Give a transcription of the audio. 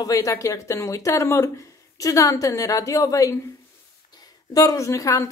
Takie jak ten mój Thermor, czy do anteny radiowej, do różnych anten.